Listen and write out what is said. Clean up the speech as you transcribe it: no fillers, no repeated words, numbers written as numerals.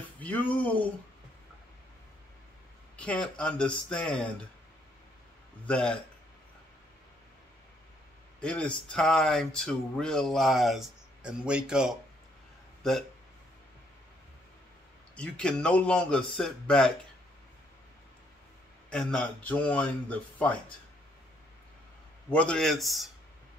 If you can't understand that it is time to realize and wake up that you can no longer sit back and not join the fight, whether it's